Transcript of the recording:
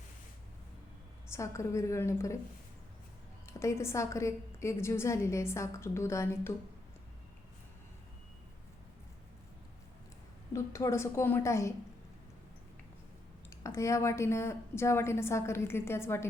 साखर विरघळण्यापर्यंत. आता इथे साखर एकजीव झालेली आहे, साखर, दूध आणि तूप. दूध थोडंसं कोमट आहे. आता या वाटीनं, ज्या वाटीनं साखर घेतली त्याच वाटीनं.